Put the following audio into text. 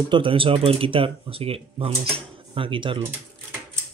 También se va a poder quitar, así que vamos a quitarlo.